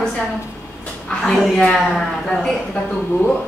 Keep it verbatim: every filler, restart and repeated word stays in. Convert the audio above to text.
Harus yang ahlinya. Nanti kita tunggu.